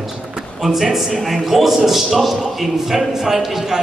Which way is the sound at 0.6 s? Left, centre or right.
Centre.